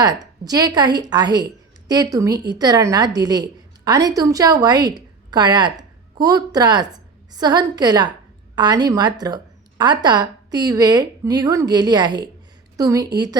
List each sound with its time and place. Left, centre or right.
0.0 s a woman's voice: centre